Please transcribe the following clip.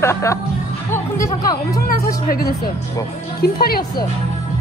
근데 잠깐 엄청난 사실 발견했어요. 뭐? 긴팔이었어.